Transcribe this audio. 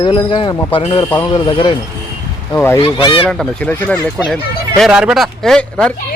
10,000 కానీ మా 12,000 13,000 దగ్గర అయినాయి. ఓ 5 10,000 అంటాను. చిల్ల చిల్ల లేకుండా. ఏ రారి బేటా, ఏ రారి.